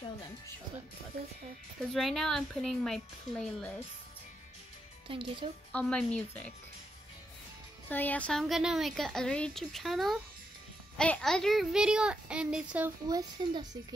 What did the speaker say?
Show them, show them. Because right now I'm putting my playlist on YouTube. On my music. So yeah, so I'm gonna make another YouTube channel, a other video, and it's of what's in the secret.